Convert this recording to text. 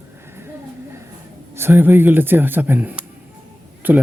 Sorry ইগলটা চাপেন, চলে।